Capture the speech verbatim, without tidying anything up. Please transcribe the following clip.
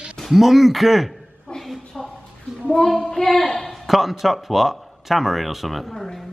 Monkey! Monkey! Cotton topped what? Tamarind or something? Tamarind.